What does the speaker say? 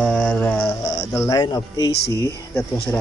The line of AC that was